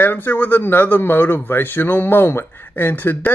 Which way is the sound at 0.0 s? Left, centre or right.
Left.